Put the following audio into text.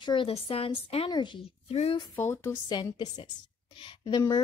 The sun's energy through photosynthesis. The